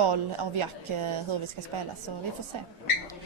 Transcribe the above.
Val av Jack hur vi ska spela, så vi får se.